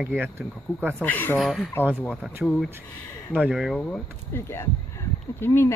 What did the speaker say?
Megijedtünk a kukacoktól, az volt a csúcs, nagyon jó volt. Igen. Úgyhogy minden.